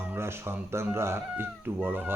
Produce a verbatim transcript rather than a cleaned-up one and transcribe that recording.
আমরা সন্তানরা একটু বড়।